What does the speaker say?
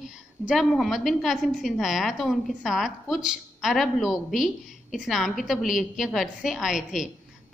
जब मोहम्मद बिन कासिम सिंध आया तो उनके साथ कुछ अरब लोग भी इस्लाम की तबलीग के गर्ज से आए थे।